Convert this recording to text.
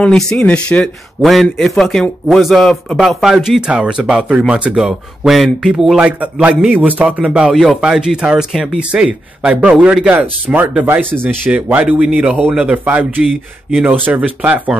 Only seen this shit when it fucking was about 5G towers about 3 months ago, when people were like me was talking about, yo, 5G towers can't be safe. Like, bro, we already got smart devices and shit. Why do we need a whole nother 5G, you know, service platform?